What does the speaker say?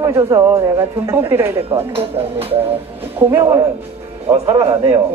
줘서 내가 듬뿍 드려야 될 것 같아요. 감사합니다. 고명을 살아나네요.